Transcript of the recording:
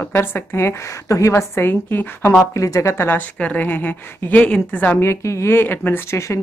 कर सकते हैं। तो he was saying कि हम आपके लिए जगह तलाश कर रहे हैं। ये इंतज़ामिया की, ये एडमिनिस्ट्रेशन।